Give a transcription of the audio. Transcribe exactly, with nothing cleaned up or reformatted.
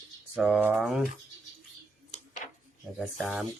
สอง แล้วก็สาม